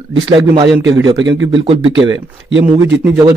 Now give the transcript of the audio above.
Dislike भी मारिए उनके वीडियो पे, क्योंकि बिल्कुल बिके हुए। ये मूवी जितनी जबरदस्त।